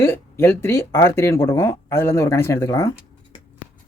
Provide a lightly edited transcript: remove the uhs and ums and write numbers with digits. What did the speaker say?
L3 R3ன்னு போட்டிருக்கோம். அதுலேருந்து ஒரு கனெக்ஷன் எடுத்துக்கலாம்.